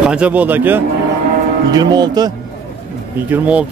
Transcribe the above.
Qancha bo'ldi aka? 26? 26.